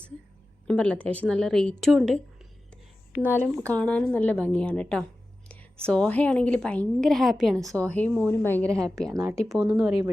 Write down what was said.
ഞാൻ പറഞ്ഞില്ല, അത്യാവശ്യം നല്ല റേറ്റും ഉണ്ട്, എന്നാലും കാണാനും നല്ല ഭംഗിയാണ് കേട്ടോ. സോഹയാണെങ്കിൽ ഭയങ്കര ഹാപ്പിയാണ്. സോഹയും മോനും ഭയങ്കര ഹാപ്പിയാണ് നാട്ടിൽ പോകുന്നെന്ന് പറയുമ്പോൾ.